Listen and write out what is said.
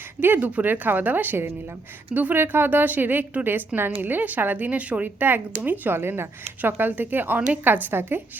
দিয়ে দুপুরের খাওয়া দাওয়া সেরে নিলাম। দুপুরের খাওয়া দাওয়া সেরে একটু রেস্ট না নিলে সারাদিনের শরীরটা একদমই চলে না। সকাল থেকে অনেক কাজ থাকে।